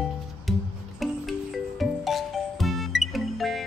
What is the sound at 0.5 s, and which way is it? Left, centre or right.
Music, centre.